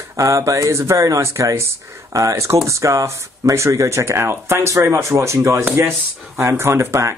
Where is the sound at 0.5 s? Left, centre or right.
Right.